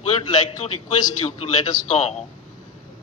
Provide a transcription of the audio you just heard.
We would like to request you to let us know.